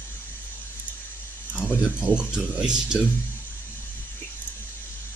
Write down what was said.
Aber der braucht Rechte.